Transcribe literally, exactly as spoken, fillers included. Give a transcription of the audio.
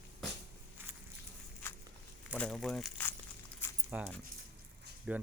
บ่ได้มาเบิ่ง บ้าน เดือน